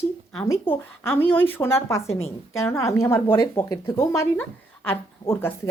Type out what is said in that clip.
আমি ওই সোনার পাশে নেই, কেননা আমি আমার বরের পকেট থেকেও মারি না, আর ওর কাছ থেকে।